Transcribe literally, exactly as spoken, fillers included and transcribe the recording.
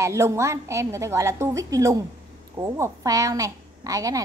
Lùng á em, người ta gọi là tu vít lùng của quật phao này. Đây cái này.